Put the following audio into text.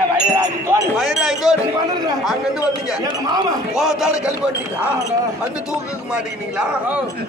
வயிறாகத்தோடு அங்கிருந்து வந்தீங்க. மாமா கோவத்தால கிளம்பி வந்துட்டீங்களா? வந்து தூக்க மாட்டேங்கிறீங்களா?